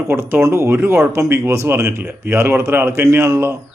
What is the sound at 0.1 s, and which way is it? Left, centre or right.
A man's voice, right.